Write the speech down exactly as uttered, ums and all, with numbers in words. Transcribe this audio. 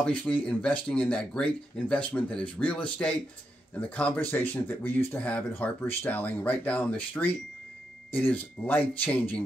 Obviously, investing in that great investment that is real estate and the conversations that we used to have at Harper Stallings right down the street. It is life-changing.